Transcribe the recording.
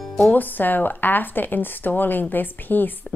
Also, after installing this piece,